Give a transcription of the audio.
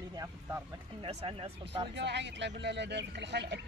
في الدار، ما كنت نعس على النعس في الدار. وجا عيط لها قول لها لا دازك الحال.